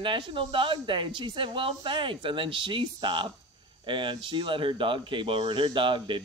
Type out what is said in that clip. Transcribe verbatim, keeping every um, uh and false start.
National Dog Day. And she said, well, thanks. And then she stopped and she let her dog came over, and her dog did.